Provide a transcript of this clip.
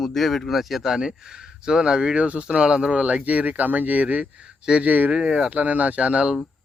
ముద్దుగా పెట్టుకున్న సీత అని. సో నా వీడియో చూస్తున్న వాళ్ళందరూ లైక్ చేయరు, కామెంట్ చేయరు, షేర్ చేయరు. అట్లనే నా ఛానల్.